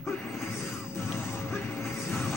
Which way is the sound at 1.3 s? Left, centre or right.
Left.